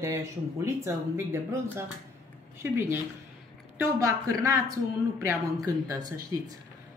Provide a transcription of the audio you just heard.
De șunculiță, un pic de brânză și bine. Toba, cârnațul nu prea mă încântă, să știți.